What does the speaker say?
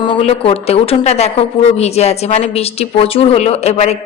করতে। উঠোনটা দেখো পুরো ভিজে আছে, মানে বৃষ্টি প্রচুর হলো, এবারে।